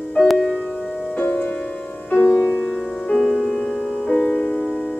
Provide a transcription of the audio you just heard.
(no speech)